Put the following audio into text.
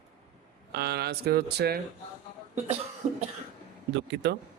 আর আজকে হচ্ছে, দুঃখিত।